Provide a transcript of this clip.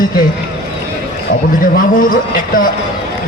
অপরদিকে মামুর একটা।